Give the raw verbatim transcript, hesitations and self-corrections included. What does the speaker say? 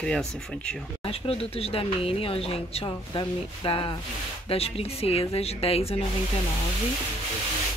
Criança infantil. Mais produtos da Mini, ó, gente, ó, da, da, das princesas, dez e noventa e nove.